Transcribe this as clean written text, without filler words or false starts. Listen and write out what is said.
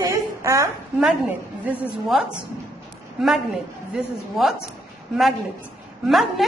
Is a magnet. This is what? Magnet. This is what? Magnet. Magnet.